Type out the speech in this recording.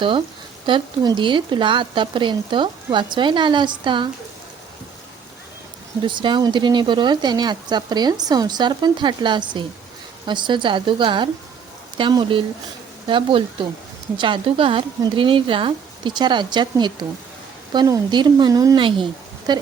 तर उंदीर तुला आतापर्यंत वाचवायला आला असता. दुसऱ्या उंदरिणीबरोबर त्याने आजपर्यंत संसार पण थाटला असेल, असं जादूगार त्या मुलीला बोलतो. जादूगार उंदरिणीला तिच्या राज्यात नेतो, पण उंदीर म्हणून नाही तर.